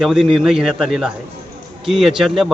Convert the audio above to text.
त्यामध्ये निर्णय घेण्यात आलेला आहे की याच्यातल्या.